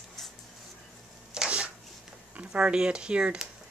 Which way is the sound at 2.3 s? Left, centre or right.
Centre.